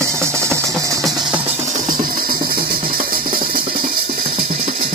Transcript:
(no speech)